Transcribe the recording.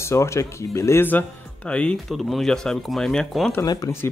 Sorte aqui, beleza? Tá aí, todo mundo já sabe como é minha conta, né?